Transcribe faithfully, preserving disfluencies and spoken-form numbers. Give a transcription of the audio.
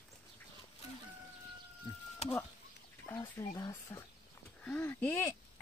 와, 나왔어요, 나왔어. 이!